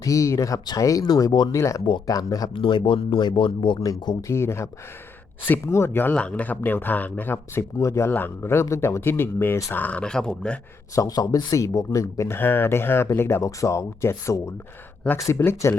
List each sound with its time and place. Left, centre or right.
0.0 s speech: left
1.5 s speech: left
2.0 s speech: left
2.5 s speech: left
4.3 s speech: left
6.1 s speech: centre
7.8 s speech: left
8.6 s speech: left
9.7 s speech: centre
10.9 s speech: left